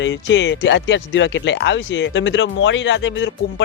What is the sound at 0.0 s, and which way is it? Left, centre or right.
Speech, left.